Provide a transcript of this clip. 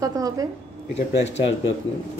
কত হবে? এটা প্রাইসটা আসবে আপনার।